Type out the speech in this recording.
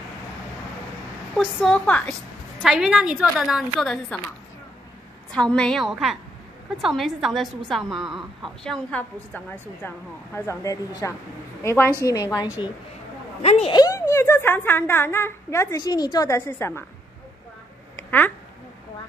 不说话。彩云，那你做的呢？你做的是什么？草莓哦，我看，那草莓是长在树上吗？好像它不是长在树上哦，它长在地上。没关系，没关系。那你，你也做长长的。那刘子欣，你做的是什么？啊？木瓜。